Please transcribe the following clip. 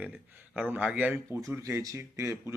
গেলে, কারণ আগে আমি প্রচুর খেয়েছি, ঠিক আছে, পুজো।